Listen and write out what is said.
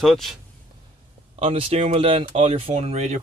Touch. On the steering wheel then, all your phone and radio